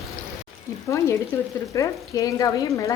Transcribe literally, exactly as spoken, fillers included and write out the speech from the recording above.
இப்போ எடுத்து வச்சுருக்கிற தேங்காவையும் மிள.